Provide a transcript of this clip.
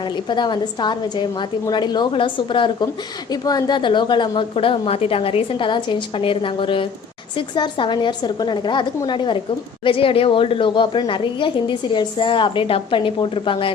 இப்போ தான் வந்து ஸ்டார் விஜய் மாற்றி, முன்னாடி லோகோலாம் சூப்பராக இருக்கும். இப்போ வந்து அந்த லோகோலாம் கூட மாற்றிட்டாங்க. ரீசெண்டாக தான் சேஞ்ச் பண்ணியிருந்தாங்க. ஒரு 6 or 7 years இருக்கும்னு நினைக்கிறேன். அதுக்கு முன்னாடி வரைக்கும் விஜயோடைய ஓல்டு லோகோ, அப்புறம் நிறைய ஹிந்தி சீரியல்ஸை அப்படியே டப் பண்ணி போட்டிருப்பாங்க.